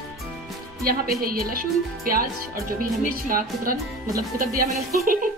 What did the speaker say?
यहाँ पे है ये लहसुन, प्याज और जो भी है मिर्च का कुतरन, मतलब कुतर दिया मैंने उसको।